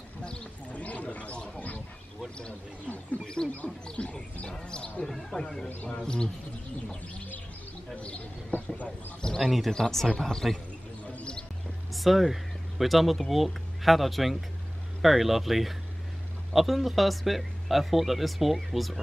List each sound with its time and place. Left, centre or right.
0.2 s speech: left
3.4 s speech: centre
3.8 s speech: left
5.0 s speech: centre
7.9 s speech: left
8.5 s speech: left
9.4 s speech: centre
9.7 s speech: centre
11.9 s speech: centre